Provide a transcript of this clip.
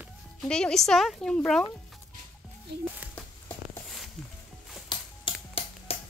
Hindi, yung isa, yung brown.